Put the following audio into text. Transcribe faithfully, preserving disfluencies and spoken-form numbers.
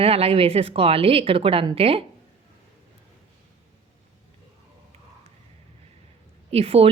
అలాగే వేసేసుకోవాలి. ఇక్కడ కూడా అంతే. ఈ ఫోల్డ్.